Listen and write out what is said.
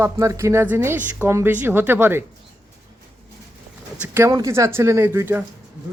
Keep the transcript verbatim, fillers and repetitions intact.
আপনার কিনা জিনিস কম বেশি হতে পারে। আচ্ছা, কেমন কি চাচ্ছিলেন এই দুইটা?